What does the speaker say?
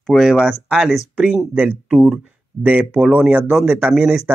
pruebas al sprint del Tour de Polonia, donde también